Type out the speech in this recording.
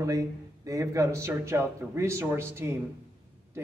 They've got to search out the resource team.